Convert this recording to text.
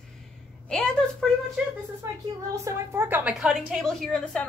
And that's pretty much it. This is my cute little sewing fork. Got my cutting table here in the center.